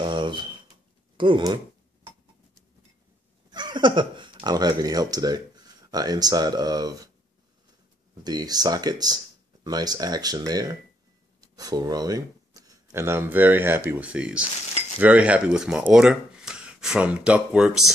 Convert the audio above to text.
Of glue, huh? I don't have any help today. Inside of the sockets, nice action there for rowing. And I'm very happy with these. Very happy with my order from Duckworks.